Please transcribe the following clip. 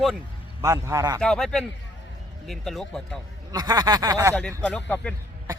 คน บ้านท่าราบ เจ้าไปเป็นเล่นตลกบ่เจ้า อ๋อ เจ้าเล่นตลก เจ้าเป็น